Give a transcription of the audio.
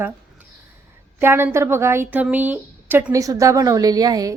त्यानंतर बघा इथं मी चटणीसुद्धा बनवलेली आहे.